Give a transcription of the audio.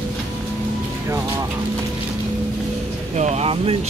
Yo, I'm in.